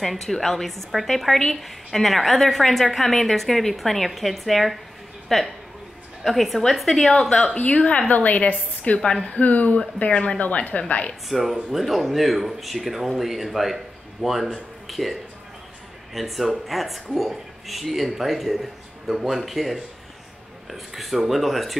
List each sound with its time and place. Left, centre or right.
0.0 s speech: centre
7.5 s a woman's voice: left
10.4 s a woman's voice: left
11.2 s speech: centre